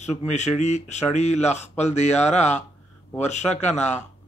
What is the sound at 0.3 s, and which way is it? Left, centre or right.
Speech, left.